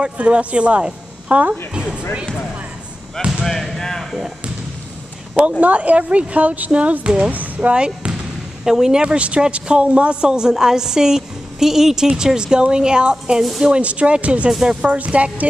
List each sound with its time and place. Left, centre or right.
0.0 s speech: right
3.2 s speech: centre
3.4 s speech: centre
5.6 s a woman's voice: right
14.5 s a man's voice: centre
14.8 s a woman's voice: right